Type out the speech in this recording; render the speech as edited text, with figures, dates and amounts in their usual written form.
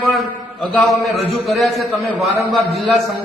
પણ અગાઉ અમે રજૂ કર્યા છે. તમે વારંવાર જિલ્લા.